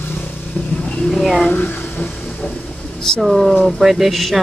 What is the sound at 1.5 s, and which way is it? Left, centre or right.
Speech, left.